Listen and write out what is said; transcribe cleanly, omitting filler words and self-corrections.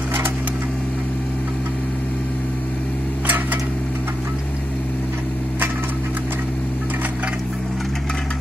(no speech)